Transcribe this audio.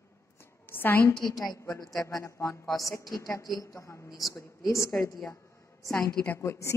Sine theta equal होता है 1 upon cosec theta के, तो हमने इसको रिप्लेस कर दिया साइन थीटा को इसी।